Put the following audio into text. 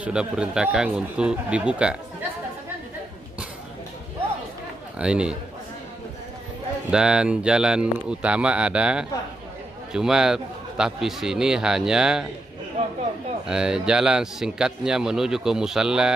Sudah perintahkan untuk dibuka. Nah, ini. Dan jalan utama ada, cuma Tapis ini hanya jalan singkatnya menuju ke musala.